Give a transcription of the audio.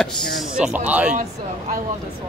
Some height. Awesome. I love this one.